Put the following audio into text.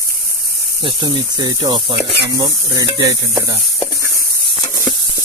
Just mix ചെയ്തിട്ട് ഓഫാക്കാം. സംഭവം ready ആയിട്ടുണ്ട് കേട്ടോ.